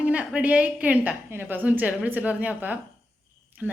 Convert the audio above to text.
ഇങ്ങനെ റെഡിയായി കേട്ടാ. ഇനിയിപ്പോൾ സുനിച്ചേട്ടൻ വിളിച്ചിട്ട് പറഞ്ഞപ്പം.